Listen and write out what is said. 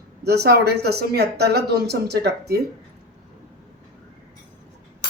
जसं आवडेल तसं मी आत्ताला 2 चमचे टाकते.